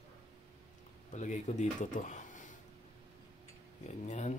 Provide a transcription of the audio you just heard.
Palagay ko dito to. Ganyan.